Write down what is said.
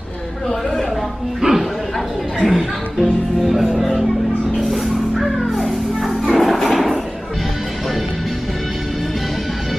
우리 월요일에 와.